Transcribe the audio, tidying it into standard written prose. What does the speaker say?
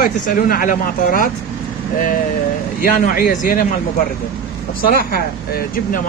تسالونا على ماطورات يا نوعية زينة مال مبرده. بصراحة جبنا.